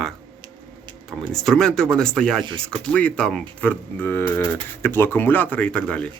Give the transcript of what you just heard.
Там інструменти у мене стоять, ось котли, там теплоакумулятори і так далі.